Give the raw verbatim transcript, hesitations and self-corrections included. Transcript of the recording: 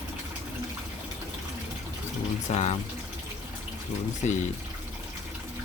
ศูนย์สาม ศูนย์สี่